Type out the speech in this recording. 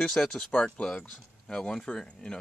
Two sets of spark plugs, one for,